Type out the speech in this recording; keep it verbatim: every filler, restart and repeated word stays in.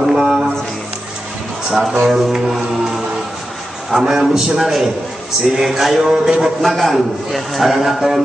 Sa aton amay missionary si Kayo Bebot Nagan. Ang aton.